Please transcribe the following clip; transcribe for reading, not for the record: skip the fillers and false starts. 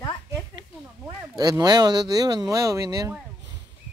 Este es uno nuevo. Es nuevo, yo te digo, es nuevo, vinieron.